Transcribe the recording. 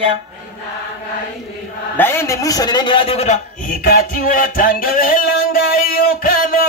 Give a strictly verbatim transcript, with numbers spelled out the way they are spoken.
Na indi mwisho ni nini wathi kuta ikati wotangewela Ngai ukatho.